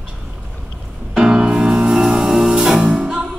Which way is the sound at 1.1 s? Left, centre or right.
Centre.